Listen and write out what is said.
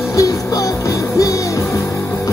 These fucking pigs.